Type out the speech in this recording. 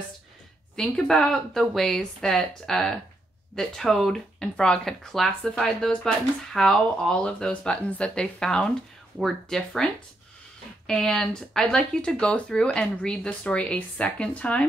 Think about the ways that Toad and Frog had classified those buttons, how all of those buttons that they found were different. And I'd like you to go through and read the story a second time.